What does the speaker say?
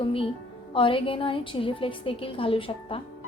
तुम्ही ऑरेगेनो आणि chilli flakes देखील घालू शकता.